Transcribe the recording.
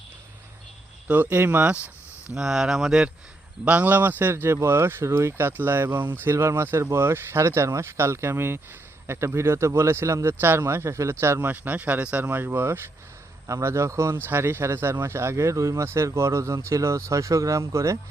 তো এই মাছ আর আমাদের বাংলা মাছের যে বয়স, রুই, কাতলা এবং সিলভার মাছের বয়স 4.5 মাস। কালকে আমি একটা ভিডিওতে বলেছিলাম যে 4 মাস, আসলে 4 মাস না, 4.5 মাস বয়স। আমরা যখন ছাড়ি 4.5 মাস আগে রুই মাছের গড় ওজন ছিল 600 গ্রাম করে।